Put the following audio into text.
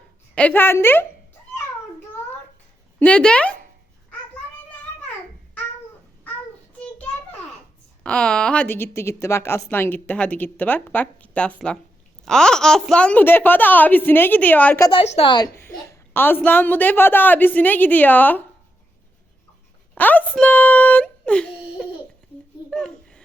Efendim? Neden? Aa, hadi gitti gitti bak aslan gitti. Hadi gitti bak. Bak gitti aslan. Aa, aslan bu defa da abisine gidiyor arkadaşlar. Aslan bu defa da abisine gidiyor. Aslan.